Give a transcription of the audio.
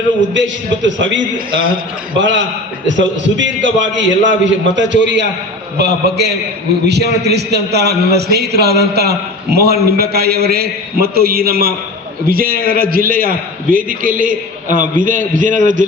ಉದ್ದೇಶಿಸಿಬಿಟ್ಟು ಬಹಳ ಸುದೀರ್ಘವಾಗಿ ಎಲ್ಲ ವಿಷಯ ಮತಚೋರಿಯ ಬಗ್ಗೆ ವಿಷಯವನ್ನು ತಿಳಿಸಿದಂಥ ನನ್ನ ಸ್ನೇಹಿತರಾದಂಥ ಮೋಹನ್ ನಿಂಬಕಾಯಿಯವರೇ ಮತ್ತು ಈ ನಮ್ಮ ವಿಜಯನಗರ ಜಿಲ್ಲೆಯ ವೇದಿಕೆಯಲ್ಲಿ ವಿಜಯನಗರ ಜಿಲ್ಲೆ.